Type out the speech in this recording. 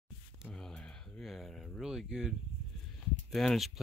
We got a really good vantage